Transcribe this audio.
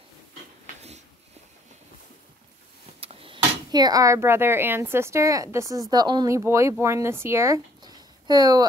Here are brother and sister. This is the only boy born this year who